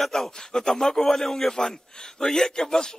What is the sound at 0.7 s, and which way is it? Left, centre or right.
Speech, centre.